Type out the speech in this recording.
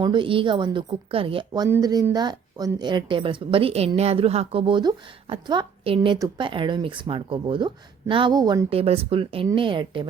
ಈಗ ಒಂದು ಕುಕ್ಕರ್ಗೆ 1ರಿಂದ 2 ಟೇಬಲ್ ಸ್ಪೂನ್ ಬರೀ ಎಣ್ಣೆ ಆದರೂ ಹಾಕ್ಕೋಬೋದು ಅಥವಾ ಎಣ್ಣೆ ತುಪ್ಪ ಎರಡು ಮಿಕ್ಸ್ ಮಾಡ್ಕೋಬೋದು. ನಾವು 1 ಟೇಬಲ್ ಸ್ಪೂನ್ ಎಣ್ಣೆ, 2 ಟೇಬಲ್.